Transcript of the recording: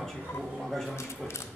Cu angajament și cu.